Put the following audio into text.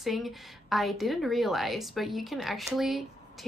I didn't realize, but you can actually